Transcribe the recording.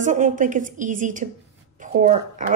Doesn't look like it's easy to pour out.